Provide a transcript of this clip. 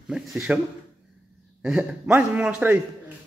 Como é que se chama? Mas mostra aí.